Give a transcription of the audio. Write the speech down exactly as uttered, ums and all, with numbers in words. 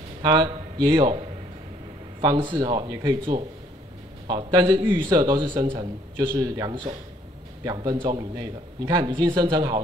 它也有方式哈，也可以做，好，但是预设都是生成就是两首，两分钟以内的。你看已经生成好。